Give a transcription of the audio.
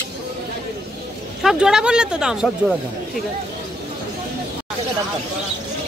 সব জোড়া বললে তো দাম? সব জোড়া দাম। ঠিক আছে।